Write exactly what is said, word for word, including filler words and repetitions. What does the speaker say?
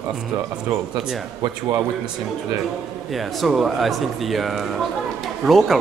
After, mm-hmm. after all, that's yeah. what you are witnessing today. Yeah, so I think the uh, local